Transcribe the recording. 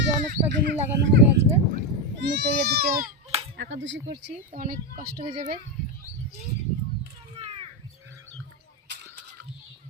অনেকটা জমি লাগানো হবে আজকে। এমনিতেই এদিকে একাদশী করছি, তো অনেক কষ্ট হয়ে যাবে।